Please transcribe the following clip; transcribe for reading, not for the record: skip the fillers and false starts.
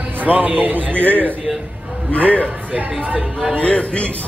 Islam Nobles, we here. We here. Say peace to the We here, peace.